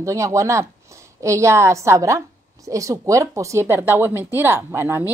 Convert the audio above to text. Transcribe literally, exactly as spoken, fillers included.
Doña Juana, ella sabrá, es su cuerpo, si es verdad o es mentira. Bueno, a mí.